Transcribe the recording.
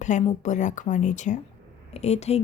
Flame ઉપર રાખવાની છે. એ થઈ.